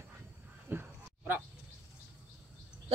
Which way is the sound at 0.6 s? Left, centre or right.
Right.